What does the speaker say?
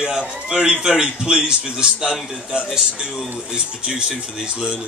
We are very, very pleased with the standard that this school is producing for these learners.